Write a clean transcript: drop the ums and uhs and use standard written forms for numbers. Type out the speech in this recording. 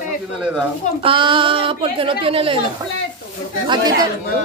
No tiene la edad. Ah, porque no tiene la edad. Aquí te...